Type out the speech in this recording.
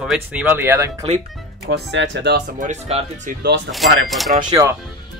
Već snimali jedan klip, ko se seća, dao sam Borisu karticu i dosta pare potrošio.